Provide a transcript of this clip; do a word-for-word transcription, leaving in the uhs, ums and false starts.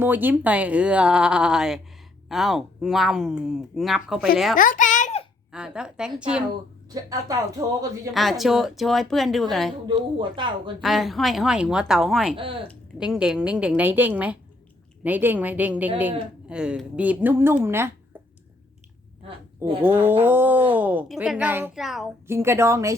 โมยิ้มหน่อยเออเอางำงับเข้าไปแล้ว แล้วแตง อ่าแตงชิม เอาเต่าโชว์กันสิจะ อ่าโชว์โชว์ให้เพื่อนดูหน่อย ดูหัวเต่ากัน อ่าห้อยห้อยหัวเต่าห้อย เออ เด้งเด้งเด้งเด้งไหนเด้งไหมไหนเด้งไหมเด้งเด้งเด้งเออบีบนุ่มๆนะ โอ้โห กิน เป็นไง กระดองเต่า กินกระดองไหน